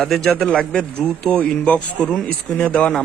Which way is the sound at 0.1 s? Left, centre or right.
Centre.